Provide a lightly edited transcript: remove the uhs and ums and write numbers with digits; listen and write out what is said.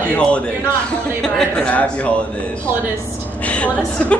Happy holidays. You're not holiday vibes. Happy holidays. Holidist. Holidist?